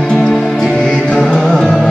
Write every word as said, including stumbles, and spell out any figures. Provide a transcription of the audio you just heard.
いた。